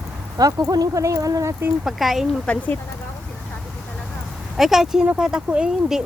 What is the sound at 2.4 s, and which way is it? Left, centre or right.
Speech, left.